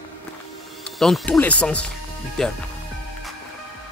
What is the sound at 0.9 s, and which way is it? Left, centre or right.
Speech, centre.